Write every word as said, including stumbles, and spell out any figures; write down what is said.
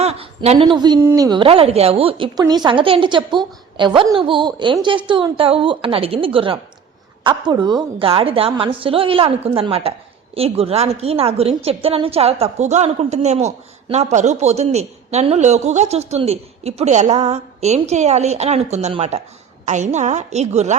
నన్ను నువ్వు ఇన్ని వివరాలు అడిగావు, ఇప్పుడు నీ సంగతి ఏంటి చెప్పు, ఎవరు నువ్వు, ఏం చేస్తూ ఉంటావు అని అడిగింది గుర్రం. అప్పుడు గాడిద మనస్సులో ఇలా అనుకుందనమాట, ఈ గుర్రానికి నా గురించి చెప్తే నన్ను చాలా తక్కువగా అనుకుంటుందేమో, నా పరువు పోతుంది, నన్ను లోకుగా చూస్తుంది, ఇప్పుడు ఎలా, ఏం చేయాలి అని అనుకుందనమాట. అయినా ఈ గుర్రా